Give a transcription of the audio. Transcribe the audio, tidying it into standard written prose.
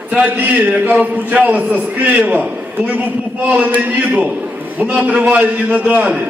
Ця дія, яка розпочалася з Києва, коли був повалений ідол, вона триває і надалі.